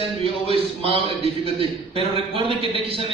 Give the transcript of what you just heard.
We always smile at difficulty. Pero recuerden que en DXN.